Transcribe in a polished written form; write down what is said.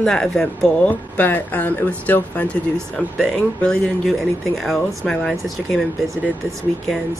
That eventful, but it was still fun to do something. Really didn't do anything else. My line sister came and visited this weekend.